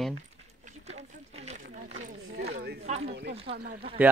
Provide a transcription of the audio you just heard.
Yeah.